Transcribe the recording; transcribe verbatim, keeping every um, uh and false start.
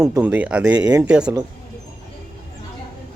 ఉంటుంది. అది ఏంటి అసలు?